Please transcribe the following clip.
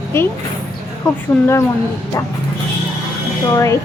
খুব সুন্দর মন্দিরটা। তো।